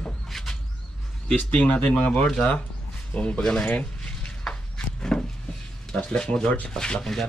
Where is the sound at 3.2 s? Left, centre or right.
Left.